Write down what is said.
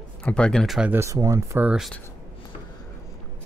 I'm probably going to try this one first.